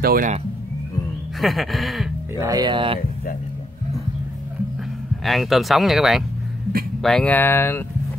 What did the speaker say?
Tôi nè. Thì đây ăn tôm sống nha các bạn. Bạn.